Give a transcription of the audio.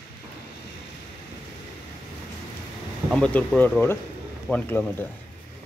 Ambattur Puzhal road 1 kilometre.